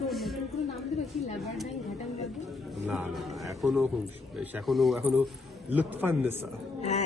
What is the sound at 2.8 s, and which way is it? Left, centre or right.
A man's voice, centre.